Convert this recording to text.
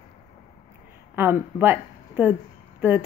But the